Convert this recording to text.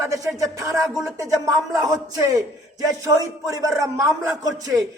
বাংলাদেশের যে থানাগুলোতে যে মামলা হচ্ছে, যে শহীদ পরিবাররা মামলা করছে,